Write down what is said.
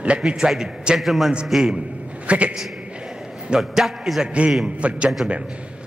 Let me try the gentleman's game, cricket. Now that is a game for gentlemen.